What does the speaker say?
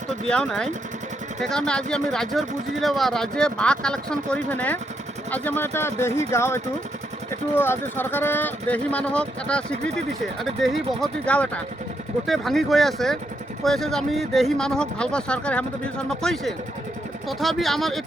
দিয়াও নাই। সেইকাৰণে আজি আমি ৰাজ্যৰ পুঁজি দিলে বা ৰাজ্যে বাঁহ কালেকশ্যন কৰি পিনে আজি আমাৰ এটা দেহী গাঁও, এইটো আজি চৰকাৰে দেহী মানুহক এটা স্বীকৃতি দিছে। এটা দেহী বসতি গাঁও এটা গোটেই ভাঙি গৈ আছে। কৈ আছে যে আমি দেহী মানুহক ভাল পোৱা চৰকাৰে, হিমন্ত বিশ্ব শৰ্মা কৈছে। তথাপি আমাৰ।